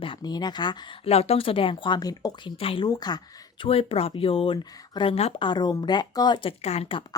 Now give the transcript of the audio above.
แบบนี้นะคะ เราต้องแสดงความเห็นอกเห็นใจลูกค่ะ ช่วยปลอบโยน ระงับอารมณ์ และก็จัดการกับ